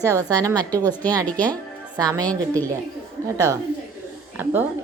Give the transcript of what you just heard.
അവസാനം മറ്റു ക്വസ്റ്റ്യൻ അടിക്കാൻ സമയം കിട്ടില്ല കേട്ടോ. അപ്പോൾ.